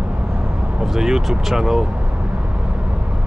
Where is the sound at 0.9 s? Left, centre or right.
Centre.